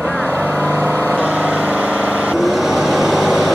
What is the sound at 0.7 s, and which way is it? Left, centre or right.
Vehicle, right.